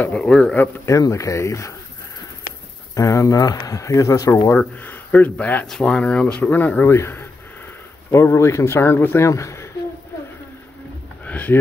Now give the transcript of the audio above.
But we're up in the cave, and I guess that's where water. There's bats flying around us, but we're not really overly concerned with them.